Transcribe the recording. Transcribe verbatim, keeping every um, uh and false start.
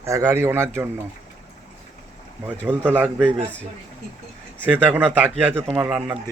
এক হাঁড়ি ওনার জন্য, ঝোল তো লাগবেই বেশি। সে তো এখন আর তাকিয়ে আছে তোমার রান্নার দিকে।